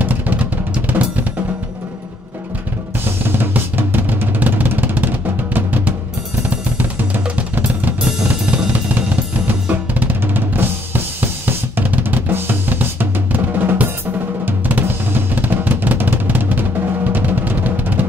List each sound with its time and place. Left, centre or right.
0.0 s drum: right
3.3 s drum: right
7.3 s drum: right
8.0 s drum kit: right
14.4 s drum: right